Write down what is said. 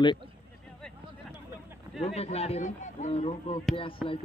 रोङका खेलाडीहरू र रोङको प्रयासलाई।